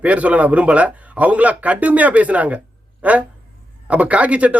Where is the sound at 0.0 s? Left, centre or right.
Right.